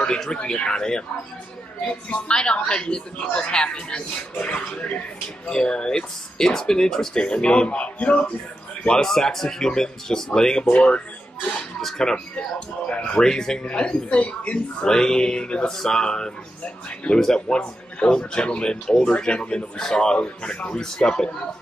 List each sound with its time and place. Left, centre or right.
0.3 s speech: left
2.2 s speech: left
7.2 s speech: left
9.0 s speech: centre
10.7 s speech: left
12.0 s speech: centre
12.4 s speech: left
13.2 s speech: centre
13.7 s speech: left
14.9 s speech: centre